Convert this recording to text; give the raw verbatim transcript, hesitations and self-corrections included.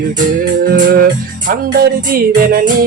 అందరి దీవెన నీ.